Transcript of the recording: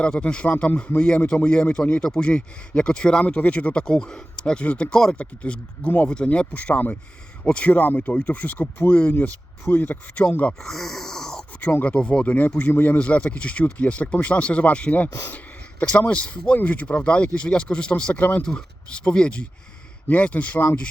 To ten szlam tam myjemy, to myjemy, to nie, i to później jak otwieramy, to wiecie, to taką, jak to się nazywa, ten korek taki to jest gumowy, to nie, puszczamy, otwieramy to i to wszystko płynie, płynie, tak wciąga, wciąga tą wodę, nie? Później myjemy zlew, taki czyściutki jest. Tak pomyślałem sobie, zobaczcie, nie? Tak samo jest w moim życiu, prawda? Jak jeżeli ja skorzystam z sakramentu spowiedzi, nie? Ten szlam gdzieś.